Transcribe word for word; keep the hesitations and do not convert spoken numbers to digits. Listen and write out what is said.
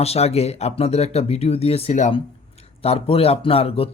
মাস আগে আপনাদের একটা ভিডিও দিয়েছিলাম, তারপরে আপনার গত।